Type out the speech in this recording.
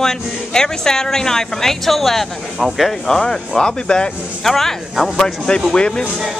Every Saturday night from 8 to 11. Okay, all right. Well, I'll be back. All right. I'm going to bring some people with me.